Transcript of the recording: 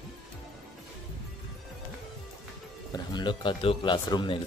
और हम लोग का दो क्लासरूम में।